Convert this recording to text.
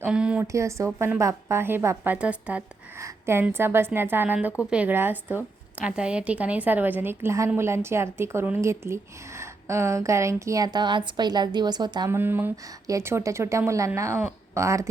मोठी असो, पण बाप्पा हे बाप्पाच असतात. त्यांचा बसण्याचा आनंद खूप वेगळा असतो. आता या ठिकाणी सार्वजनिक लहान मुलांची आरती करून घेतली, कारण की आता आज पहिलाच दिवस होता, म्हणून मग या छोट्या छोट्या मुलांना आरती.